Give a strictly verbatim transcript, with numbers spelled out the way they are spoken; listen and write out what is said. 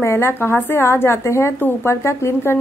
मैला कहाँ से आ जाते हैं। तो ऊपर का क्लीन करने।